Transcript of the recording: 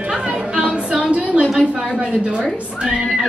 Hi, so I'm doing Light My Fire by The Doors, and I